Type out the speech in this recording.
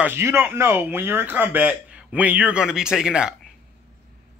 You don't know when you're in combat when you're going to be taken out.